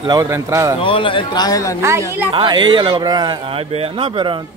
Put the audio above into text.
La otra entrada. No, el traje de la niña. Ahí la Ah, ella la compraron. Ay, vea. No, pero.